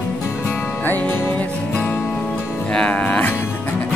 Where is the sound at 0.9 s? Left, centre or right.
Left.